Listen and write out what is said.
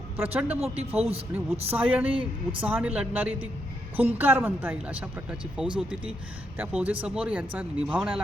प्रचंड मोठी फौज आणि उत्साहाने लढणारी ती खुंकार म्हणता येईल अशा प्रकारची फौज होती ती. त्या फौजेसमोर यांचा निभावण्याला.